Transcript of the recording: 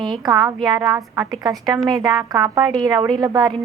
కావ్య రాజ్ అతి కష్టం మీద కాపాడి రౌడీల బారి.